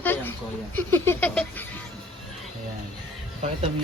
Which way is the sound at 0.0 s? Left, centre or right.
Centre.